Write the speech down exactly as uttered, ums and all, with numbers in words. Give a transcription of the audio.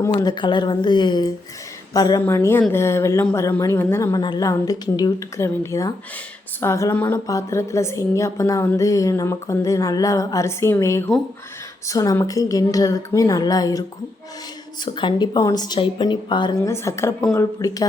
அந்த கலர் வந்து படுற மாதிரி, அந்த வெல்லம் படுற மாதிரி வந்து நம்ம நல்லா வந்து கிண்டி விட்டுக்கிற வேண்டியதான். ஸோ அகலமான பாத்திரத்தில் செய்யுங்க. அப்போ தான் வந்து நமக்கு வந்து நல்லா அரிசியும் வேகும். ஸோ நமக்கு கிண்டுறதுக்குமே நல்லா இருக்கும். ஸோ கண்டிப்பாக ஒன்ஸ் ட்ரை பண்ணி பாருங்கள். சக்கரை பொங்கல் பிடிக்காத.